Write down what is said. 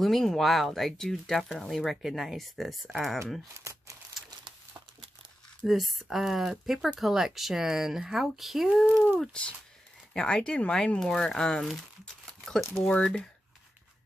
Blooming Wild. I do definitely recognize this paper collection. How cute. Now I did mine more clipboard.